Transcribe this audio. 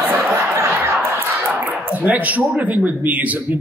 The extraordinary thing with me is that